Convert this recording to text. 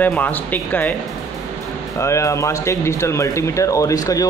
है मास्टेक का है, Mastek digital multimeter. और इसका जो